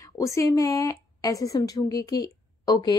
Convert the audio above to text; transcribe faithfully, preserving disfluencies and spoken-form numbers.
उसे मैं ऐसे समझूंगी कि ओके।